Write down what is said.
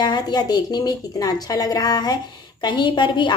है। तो यह देखने में कितना अच्छा लग रहा है, कहीं पर भी।